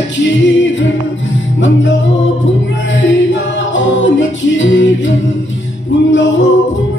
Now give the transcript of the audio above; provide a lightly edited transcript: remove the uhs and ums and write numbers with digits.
Khirü, manglo phungrei la o nü khirü, phunglo.